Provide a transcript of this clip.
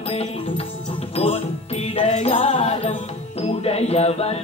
ஒத்திடையாரம் உடையவன்.